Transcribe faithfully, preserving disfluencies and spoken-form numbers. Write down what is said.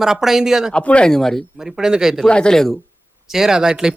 మరి అప్పుడు అయింది కదా. అప్పుడు అయింది మరి. మరి ఇప్పుడు ఎందుకు అయితే? ఇప్పుడు అయితే లేదు. చేయరాదా ఇట్లా?